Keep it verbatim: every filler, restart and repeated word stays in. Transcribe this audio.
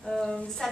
Euh, ça.